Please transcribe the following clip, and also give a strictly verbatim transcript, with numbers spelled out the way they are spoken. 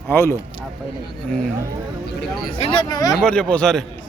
ఆవులు. ఉమ్. నెంబర్ చెప్పు ఒకసారి.